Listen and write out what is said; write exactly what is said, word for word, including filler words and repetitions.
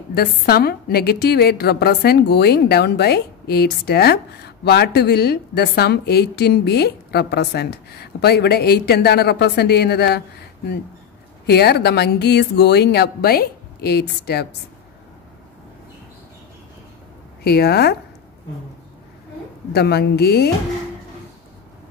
The sum negative eight represent going down by eight step. What will the sum eighteen be represent? അപ്പോൾ ഇവിടെ eight എന്താണ് represent ചെയ്യുന്നത്? Here the monkey is going up by eight steps. Here the monkey.